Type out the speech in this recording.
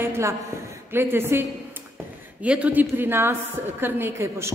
Rekla, glejte, saj je tudi pri nas kar nekaj poškodb.